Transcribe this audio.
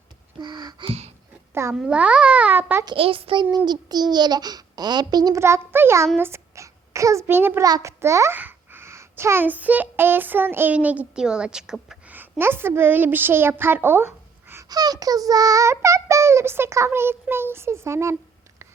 Damla bak Elsa'nın gittiğin yere. Beni bıraktı yalnız kız beni bıraktı. Kendisi Elsa'nın evine gitti yola çıkıp. Nasıl böyle bir şey yapar o? He kızlar, ben böyle bir şey kavga etmeyi sevmem.